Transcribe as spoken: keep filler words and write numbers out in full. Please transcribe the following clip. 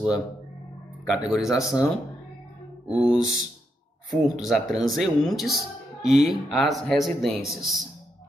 Sua categorização, os furtos a transeuntes e as residências.